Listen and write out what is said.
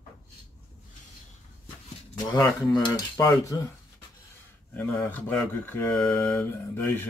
Dan ga ik hem spuiten. En dan gebruik ik deze.